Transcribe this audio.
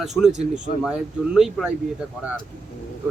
শুনেছেন নিশ্চয়ই, মায়ের জন্যই প্রায় বিয়েটা করা আর কি। তো।